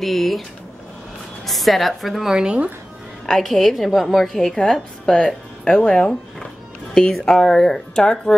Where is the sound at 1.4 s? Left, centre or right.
Centre.